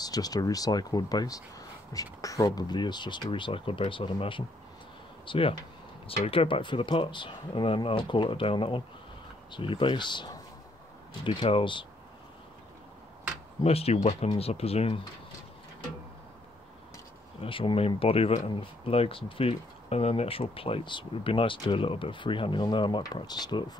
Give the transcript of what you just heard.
Just a recycled base, which probably is just a recycled base, I'd imagine. So yeah, so you go back through the parts, and then I'll call it a day on that one. So your base, the decals, mostly weapons, I presume, the actual main body of it, and legs and feet, and then the actual plates. It would be nice to do a little bit of freehanding on there. I might practice